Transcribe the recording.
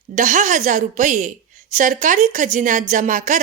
10,000 रुपये सरकारी खजिन्यात जमा करा.